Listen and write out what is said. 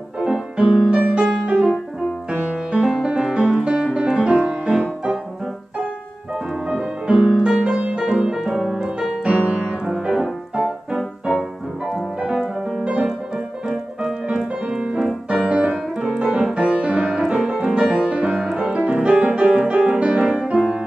(no speech)